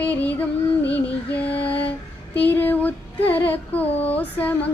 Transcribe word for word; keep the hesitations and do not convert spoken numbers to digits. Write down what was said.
பெரிதும் இனிய திரு உத்தர கோசம.